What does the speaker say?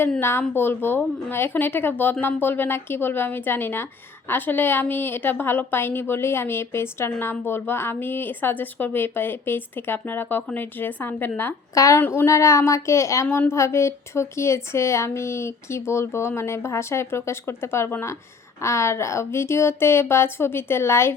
নাম বলবো। এখন এটাকে বদনাম বলবে না কি বলবে আমি জানি না। আসলে আমি এটা ভালো পাইনি বলেই আমি এই পেজটার নাম বলবো। আমি সাজেস্ট করবো এই পেজ থেকে আপনারা কখনোই ড্রেস আনবেন না, কারণ ওনারা আমাকে এমনভাবে ঠকিয়েছে আমি কি বলবো, মানে ভাষায় প্রকাশ করতে পারবো না। আর ভিডিওতে বা ছবিতে লাইভ।